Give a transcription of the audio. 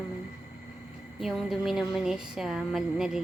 Yung dumi naman is.